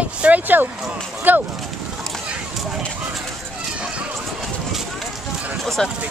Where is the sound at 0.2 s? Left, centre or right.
Right.